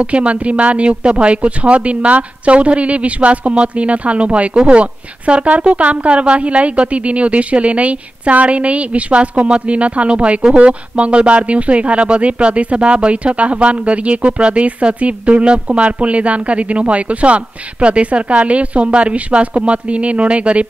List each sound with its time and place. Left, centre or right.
0.0 s speech: right